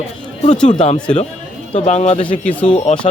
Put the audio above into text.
প্রচুর দাম ছিল। তো বাংলাদেশে কিছু অসাধু।